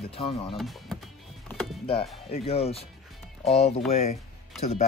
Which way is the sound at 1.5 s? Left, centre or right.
Centre.